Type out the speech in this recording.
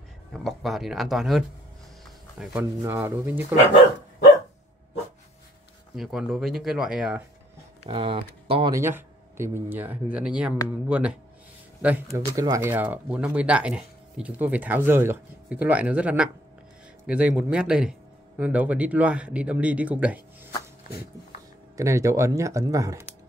Bọc vào thì nó an toàn hơn. Đấy, còn đối với những cái loại to đấy nhá, thì mình hướng dẫn anh em luôn này. Đây, đối với cái loại 450 đại này thì chúng tôi phải tháo rời rồi, vì cái loại nó rất là nặng. Cái dây 1 mét đây này, nó đấu vào đít loa, đít âm ly, đít cục đẩy. Đấy. Cái này cháu ấn nhá, ấn vào này.